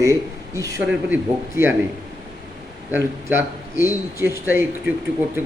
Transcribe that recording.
ঈশ্বরের প্রতি ভক্তি আনে। তাহলে তার এই চেষ্টায় একটু একটু করতে।